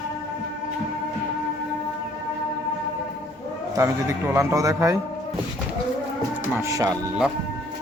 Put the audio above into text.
তা আমি যদি একটু ওলানটাও দেখাই, মাশাআল্লাহ।